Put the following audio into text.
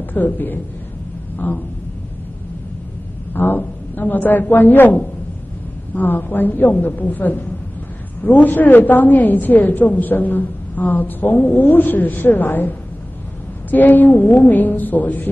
特别啊。好，那么在观用啊，观用的部分，如是当念一切众生啊，从无始世来，皆因无明所熏。